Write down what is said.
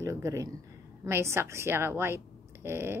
Green. May socks siya white. Eh.